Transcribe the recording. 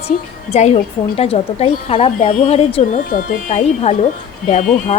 যাই হোক, ফোনটা যতটাই খারাপ ব্যবহারের জন্য ততটাই ভালো ব্যবহার।